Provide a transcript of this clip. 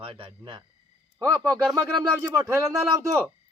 હા, ઢાઢના. હો, ગરમા ગરમ લાવજે, પણ ઠરેલા ના લાવતો.